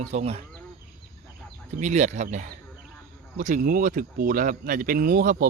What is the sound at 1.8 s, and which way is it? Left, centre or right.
Speech, right.